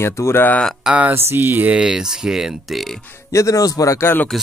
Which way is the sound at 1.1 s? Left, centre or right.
Right.